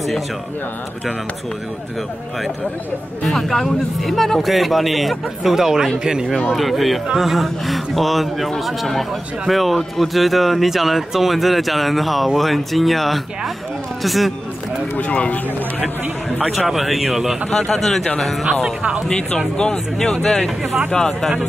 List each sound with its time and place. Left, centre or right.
3.3 s a man's voice: centre
6.5 s a man's voice: centre
15.0 s speech: left
16.5 s a man's voice: centre
17.5 s speech: centre
19.0 s speech: centre